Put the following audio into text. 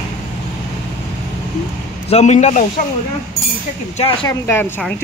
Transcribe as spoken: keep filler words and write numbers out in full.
Giờ mình đã đấu xong rồi nhá. Mình sẽ kiểm tra xem đèn sáng chưa.